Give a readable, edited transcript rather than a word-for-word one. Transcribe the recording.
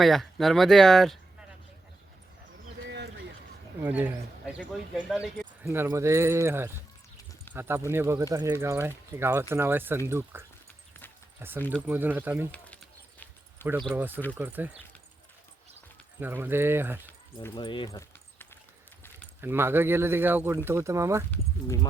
या नर्मदे हर, नर्मदे हर. ऐसे कोई झंडा लेके. नर्मदे हर. आता आपण हे बघत आहे, हे गाव आहे, हे गावाचं नाव आहे संदूक. या संदूकमधून आता मी पुढं प्रवास सुरू करतोय. नर्मदे हर. नर्मदे हर. आणि मागं गेलं ते गाव कोणतं होतं मामा? निमा.